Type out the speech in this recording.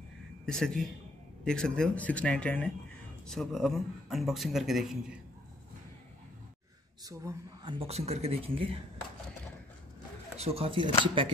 जैसा कि देख सकते हो 699 है। सो अब हम अनबॉक्सिंग करके देखेंगे। सो अब हम अनबॉक्सिंग करके देखेंगे। सो काफ़ी अच्छी पैकेज।